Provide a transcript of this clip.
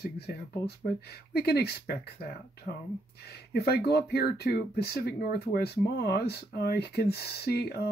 Examples, but we can expect that. If I go up here to Pacific Northwest MAWSS, I can see